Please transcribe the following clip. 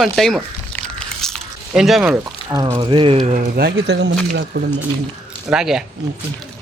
ಒಂದು time enjoy ಮಾಡಬೇಕು. ರಾಗಿ ತಗೊಂಬಂದ್ರೆ ಹಾಕೊಡಮ್ಮ ನೀನು. ರಾಗಿ.